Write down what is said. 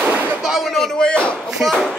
I'm buy one on the way out. I'm buying.